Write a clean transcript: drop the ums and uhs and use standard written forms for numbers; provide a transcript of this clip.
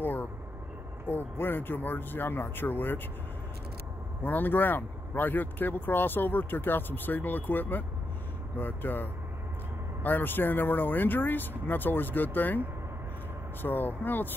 Or went into emergency, I'm not sure which. Went on the ground right here at the cable crossover, took out some signal equipment, but I understand there were no injuries, and that's always a good thing. So, well, let's